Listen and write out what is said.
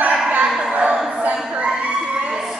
Back a little and send her into it.